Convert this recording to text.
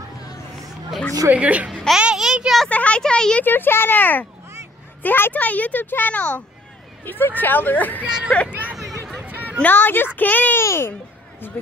Triggered. Hey, Angel, say hi to my YouTube channel. Say hi to my YouTube channel. He's a chowder. No, just kidding.